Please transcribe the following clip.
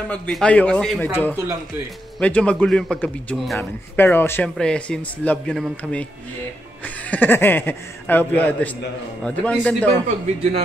Mag-video Ay, oo, kasi impromptu lang to eh. Medyo magulo yung pagka-video namin. Pero syempre, since love you naman kami. Yeah. I hope you understand. Oh, di ba ang ganda At least, di ba yung oh? pag-video.